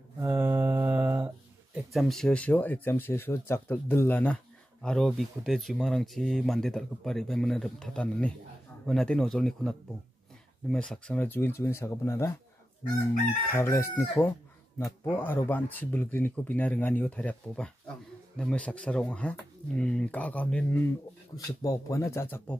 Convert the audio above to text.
Exam seo seo, exam seo seo jak dil·dilana aro bikode jumangrangchi mande dal·gipa re·baemina rim·tatanani. Unade nojolniko natbo. Nime saksana juin juin sagipanara paralyze-niko natbo aroba an·chi bilgriniko bina ringanio tariatboba. Nime saksara ong·aha. Ga·gaonin ku·sikba opana, ja·jakba.